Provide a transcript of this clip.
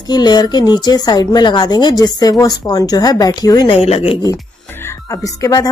की लेयर के नीचे साइड में लगा देंगे, जिससे वो स्पॉन्ज जो है बैठी हुई नहीं लगेगी। अब इसके बाद।